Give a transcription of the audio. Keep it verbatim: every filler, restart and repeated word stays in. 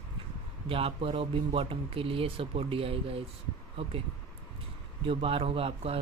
जहाँ पर वो बीम बॉटम के लिए सपोर्ट दिया है गाइस। ओके, जो बार होगा आपका।